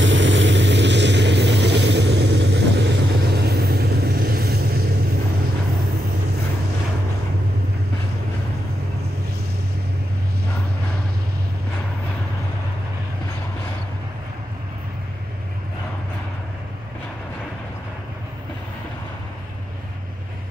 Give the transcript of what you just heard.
(no speech)